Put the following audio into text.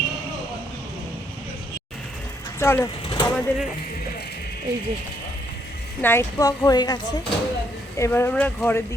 চলো, আমাদের এই যে নাইট ওয়াক হয়ে গেছে, এবার আমরা ঘরের দিকে।